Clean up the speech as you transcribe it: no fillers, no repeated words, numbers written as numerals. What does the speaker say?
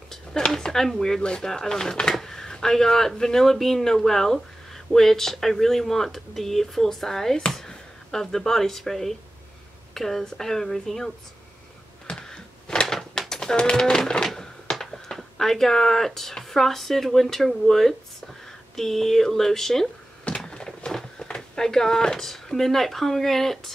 That makes, I'm weird like that, I don't know. I got Vanilla Bean Noel, which I really want the full size of the body spray because I have everything else. I got Frosted Winter Woods, the lotion. I got Midnight Pomegranate.